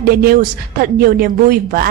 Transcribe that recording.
HD News thật nhiều niềm vui và.